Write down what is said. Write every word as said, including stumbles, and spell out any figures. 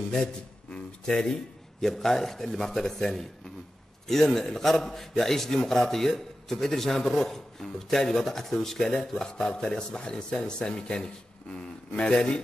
مادي، بالتالي يبقى يحتل المرتبة الثانية. إذا الغرب يعيش ديمقراطية تبعد الجانب الروحي، وبالتالي وضعت له إشكالات وأخطاء، وبالتالي أصبح الإنسان إنسان ميكانيكي. بالتالي.